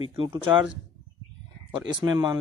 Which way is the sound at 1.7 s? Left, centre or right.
Centre.